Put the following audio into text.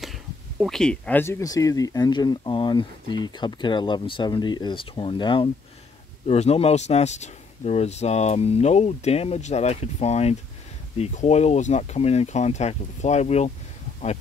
Okay, as you can see, the engine on the Cub Cadet 1170 is torn down. There was no mouse nest. There was no damage that I could find. The coil was not coming in contact with the flywheel. I